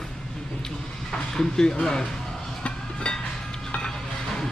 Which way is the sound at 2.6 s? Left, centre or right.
Left.